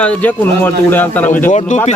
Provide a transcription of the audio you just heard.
যে কোনো মুহূর্তে উড়ে আলতারাম, এটা।